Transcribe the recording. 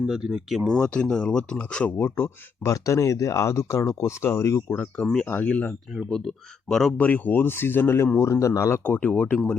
ದಿನಕ್ಕೆ 30ರಿಂದ 40 ಲಕ್ಷ ಓಟು ಬರ್ತಾನೆ ಇದೆ. ಆದ ಕಾರಣಕ್ಕೋಸ್ಕರ ಅವರಿಗೂ ಕೂಡ ಕಮ್ಮಿ ಆಗಿಲ್ಲ ಅಂತ ಹೇಳ್ಬೋದು. ಬರೋಬ್ಬರಿ ಹೋದ ಸೀಸನ್ನಲ್ಲೇ 3ರಿಂದ 4 ಕೋಟಿ ವೋಟಿಂಗ್ ಬಂದಿತ್ತು.